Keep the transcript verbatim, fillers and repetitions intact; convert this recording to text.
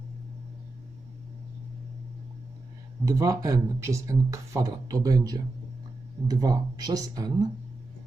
dwa n przez n kwadrat to będzie dwa przez n.